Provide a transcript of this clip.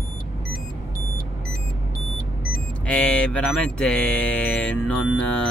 È veramente non.